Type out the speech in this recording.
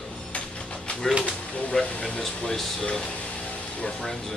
We'll recommend this place to our friends.